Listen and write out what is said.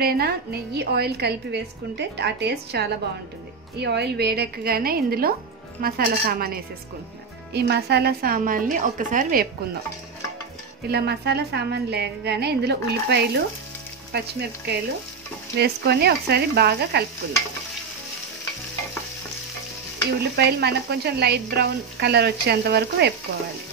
ఎప్పుడైనా నెయ్యి ఆయిల్ కలిపి వేసుకుంటే ఆ టేస్ట్ చాలా బాగుంటుంది. ఈ ఆయిల్ వేడెక్కగానే ఇందులో మసాలా సామాన్ వేసేసుకుంటున్నాను. ఈ మసాలా సామాన్ని ఒకసారి వేపుకుందాం. ఇలా మసాలా సామాన్ లేకగానే ఇందులో ఉల్లిపాయలు, పచ్చిమిరపకాయలు వేసుకొని ఒకసారి బాగా కలుపుకుందాం. ఈ ఉల్లిపాయలు మనకు కొంచెం light brown colour వచ్చేంత వరకు వేపుకోవాలి.